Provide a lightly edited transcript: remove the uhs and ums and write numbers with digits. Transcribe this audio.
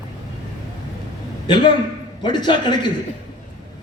எல்லாம் படிச்சா கிடைக்குது.